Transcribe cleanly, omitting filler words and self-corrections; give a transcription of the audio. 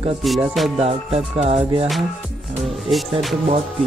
का पीला सा दाग टाइप का आ गया है और एक साइड तो बहुत।